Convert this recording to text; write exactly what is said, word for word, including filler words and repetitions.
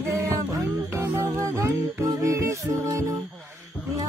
ಬಂಟನವ ಗಂಟು ಬಿಡಿಸುವನು.